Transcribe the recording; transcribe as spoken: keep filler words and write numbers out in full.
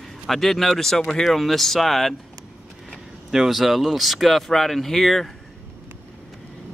I did notice over here on this side, there was a little scuff right in here.